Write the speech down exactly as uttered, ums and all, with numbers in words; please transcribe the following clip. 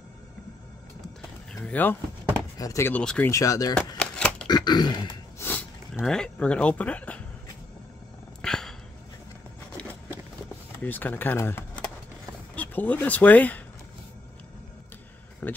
There we go. Had to take a little screenshot there. All right, we're gonna open it. You're just gonna kinda just pull it this way. I'm gonna